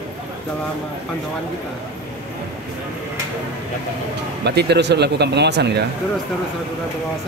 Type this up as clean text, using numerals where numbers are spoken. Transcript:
Dalam pantauan kita. Berarti terus lakukan pengawasan gitu ya? Terus lakukan pengawasan.